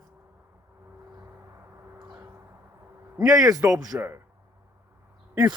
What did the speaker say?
Nie jest dobrze.